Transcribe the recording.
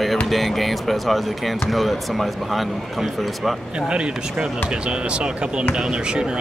Every day in games, play as hard as they can to know that somebody's behind them coming for their spot. And how do you describe those guys? I saw a couple of them down there shooting around.